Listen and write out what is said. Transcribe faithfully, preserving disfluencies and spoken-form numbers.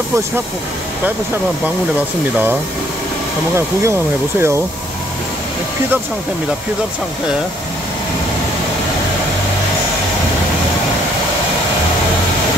파이프샵, 파이프샵 한번 방문해 봤습니다. 한번 가서 구경 한번 해보세요. 핏업 상태입니다. 핏업 상태.